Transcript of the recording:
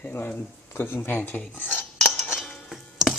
And I'm cooking pancakes.